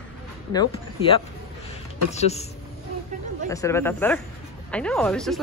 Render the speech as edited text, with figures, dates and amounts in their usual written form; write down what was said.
Nope. Yep. It's just, I said about that the better. I know, I was just